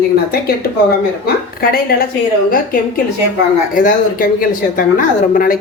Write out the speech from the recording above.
தான் கெட்டு போகாமல் இருக்கும். கடையிலலாம் செய்கிறவங்க கெமிக்கல் சேர்ப்பாங்க. ஏதாவது ஒரு கெமிக்கல் சேர்த்தாங்கன்னா அது ரொம்ப நாளைக்கு.